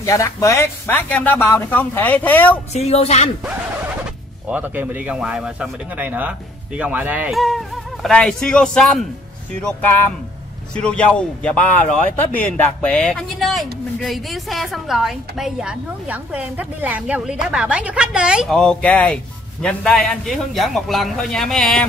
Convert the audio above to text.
Và đặc biệt bán kem đá bào thì không thể thiếu siro xanh. Ủa tao kêu mày đi ra ngoài mà sao mày đứng ở đây nữa? Đi ra ngoài đây. Ở đây siro xanh, siro cam, siro dâu và ba loại topping đặc biệt. Anh Vinh ơi, mình review xe xong rồi. Bây giờ anh hướng dẫn tụi em cách đi làm ra một ly đá bào bán cho khách đi. Ok, nhìn đây anh chỉ hướng dẫn một lần thôi nha mấy em.